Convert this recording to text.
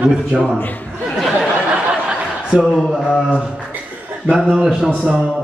With John. So, maintenant la chanson.